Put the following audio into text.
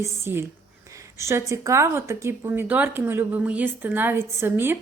Сіль. Що цікаво, такі помідорки ми любимо їсти навіть самі.